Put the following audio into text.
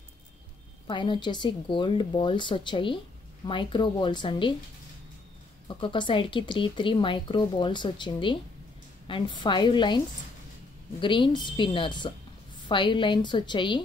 పైన వచ్చేసి gold balls వచ్చాయి, మైక్రో బాల్స్ అండి. ఒక్కొక్క సైడ్కి 3 3 మైక్రో బాల్స్ వచ్చింది. And 5 lines green spinners, 5 lines వచ్చాయి.